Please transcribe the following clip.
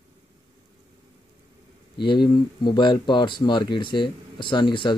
ये भी mobile parts market से आसानी के साथ।